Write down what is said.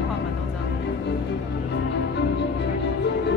画板都这样。